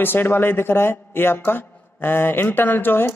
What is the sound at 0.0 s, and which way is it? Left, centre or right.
A woman's voice, left.